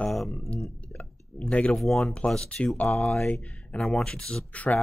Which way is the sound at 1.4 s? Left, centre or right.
Centre.